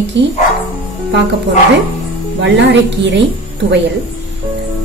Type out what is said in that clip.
இன்னைக்கு பார்க்க போகிறது வல்லாரைக்கீரை துவையல்.